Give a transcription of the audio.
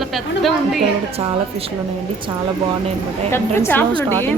ఇక్కడ కూడా చాలా ఫిష్లు ఉన్నాయండి, చాలా బాగున్నాయి అనమాట. ఎంట్రన్స్లో స్టార్టింగ్.